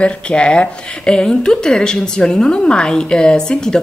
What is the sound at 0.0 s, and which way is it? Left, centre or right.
Speech, centre.